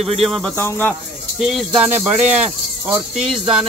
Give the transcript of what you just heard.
Video में बताऊंगा। 30 दाने बड़े हैं और 30 दाने।